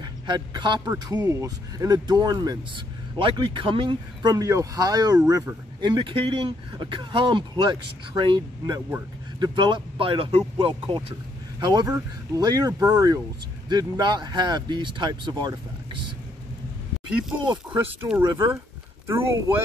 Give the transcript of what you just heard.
Had copper tools and adornments, likely coming from the Ohio River, indicating a complex trade network developed by the Hopewell culture. However, later burials did not have these types of artifacts. People of Crystal River threw away